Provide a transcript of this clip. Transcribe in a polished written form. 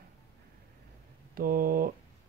तो।